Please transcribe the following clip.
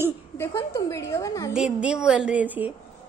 देखो ना, तुम वीडियो बना ली। दीदी बोल रही थी।